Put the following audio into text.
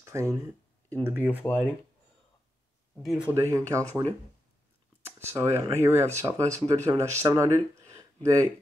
Plane in the beautiful lighting. Beautiful day here in California. So yeah, right here we have Southwest 737-700. They